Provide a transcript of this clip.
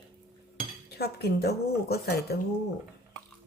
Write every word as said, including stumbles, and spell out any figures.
ชอบกินเต้าหู้ก็ใส่เต้าหู้